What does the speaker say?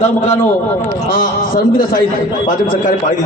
મકાનો આ શરમગીતા સાહેબ ભાજપ સરકારે પાડી.